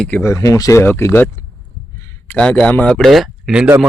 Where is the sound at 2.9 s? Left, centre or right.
Centre.